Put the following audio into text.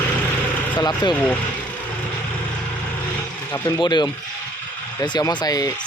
สลับเทอร์โบ นะครับเป็นโบเดิม เดี๋ยวเสียวมาใส่